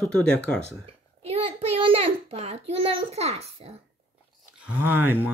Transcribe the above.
Tău de acasă. Păi eu n-am pat, eu n-am casă. Hai, mă.